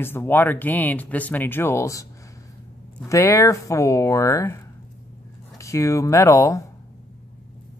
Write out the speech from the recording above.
The water gained this many joules. Therefore, Q metal